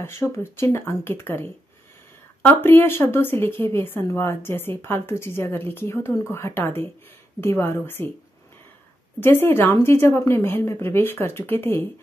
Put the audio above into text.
शुभ चिन्ह अंकित करें। अप्रिय शब्दों से लिखे हुए संवाद, जैसे फालतू चीजें अगर लिखी हो तो उनको हटा दें दीवारों से। जैसे राम जी जब अपने महल में प्रवेश कर चुके थे।